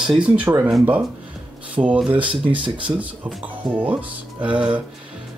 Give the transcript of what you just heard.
Season to remember for the Sydney Sixers, of course.